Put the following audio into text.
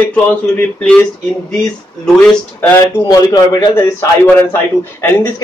Electrons will be placed in these lowest two molecular orbitals, that is psi1 and psi2, and in this